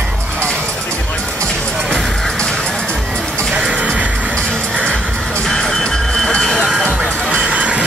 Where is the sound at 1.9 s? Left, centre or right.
Centre.